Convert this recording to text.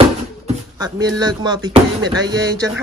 អត់មានលើកមកពីគេមានអីទេអញ្ចឹង។